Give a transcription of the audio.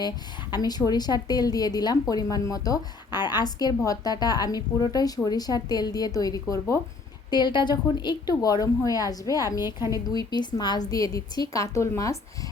আমি সরিষার তেল দিয়ে দিলাম পরিমাণ মতো। আর আজকের ভর্তাটা আমি পুরোটাই সরিষার তেল দিয়ে তৈরি করব। তেলটা যখন একটু গরম হয়ে আসবে আমি এখানে 2 পিস মাছ দিয়ে দিচ্ছি, কাতল মাছ।